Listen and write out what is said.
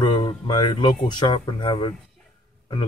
To my local shop and have another.